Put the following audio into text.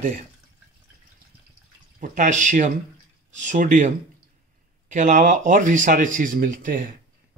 हैं। Potassium, sodium के अलावा और भी सारे चीज़ मिलते हैं।